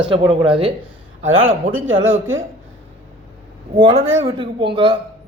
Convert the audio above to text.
கஷ்டப்படக்கூடாது. அதனால் முடிஞ்ச அளவுக்கு உடனே வீட்டுக்கு போங்க.